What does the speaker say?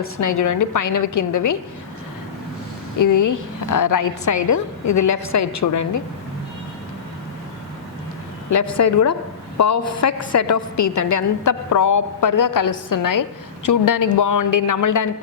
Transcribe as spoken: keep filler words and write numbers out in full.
కలుస్తున్నాయి చూడండి, పైనవి కిందవి. ఇది right side, ఇది లెఫ్ట్ సైడ్ చూడండి. లెఫ్ట్ సైడ్ కూడా perfect set of teeth అండి. అంత ప్రాపర్గా కలుస్తున్నాయి. చూడ్డానికి బాగుండి, నమలడానికి.